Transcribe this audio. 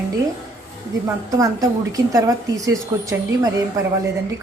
అండి. ఇది మొత్తం అంతా ఉడికిన తర్వాత తీసేసుకోవచ్చండి, మరి ఏం పర్వాలేదండి.